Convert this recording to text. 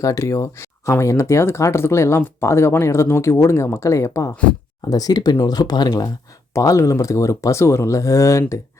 காட்டுறியோ, அவன் என்னத்தையாவது காட்டுறதுக்குள்ளே எல்லாம் பாதுகாப்பான இடத்த நோக்கி ஓடுங்க மக்களே. எப்பா அந்த சிரிப்பு இன்னொரு தடவை பாருங்களேன். பால் விளம்பரத்துக்கு ஒரு பசு வரும்ல ஹேன்ட்டு.